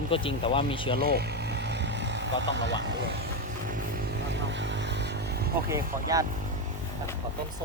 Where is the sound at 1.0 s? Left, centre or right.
Right.